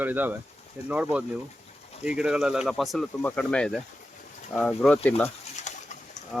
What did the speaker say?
ಇದಾವೆ, ಇಲ್ಲಿ ನೋಡ್ಬೋದು ನೀವು. ಈ ಗಿಡಗಳಲ್ಲೆಲ್ಲ ಫಸಲು ತುಂಬ ಕಡಿಮೆ ಇದೆ, ಗ್ರೋತ್ ಇಲ್ಲ.